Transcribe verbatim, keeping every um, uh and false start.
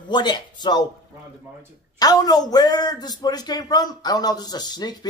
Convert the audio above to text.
What If. So, I don't know where this footage came from. I don't know if this is a sneak peek.